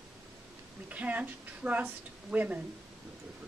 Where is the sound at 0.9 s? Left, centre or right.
Centre.